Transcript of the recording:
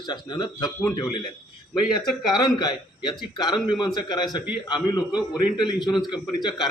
शासनानं थकवून ठेवलेल्या आहेत. मग याचं कारण काय? याची कारण मीमांसा करायसाठी आम्ही लोक ओरिएंटल इन्शुरन्स कंपनीच्या.